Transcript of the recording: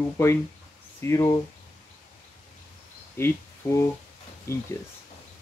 2.084 inches.